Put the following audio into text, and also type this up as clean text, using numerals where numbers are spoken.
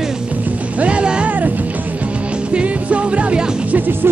Never! Tým, čo vravia, že ti sú.